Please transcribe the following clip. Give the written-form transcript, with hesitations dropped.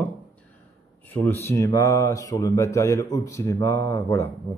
Sur le cinéma, sur le matériel home cinéma, voilà.